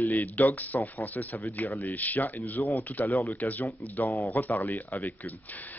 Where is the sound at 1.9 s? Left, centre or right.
Left.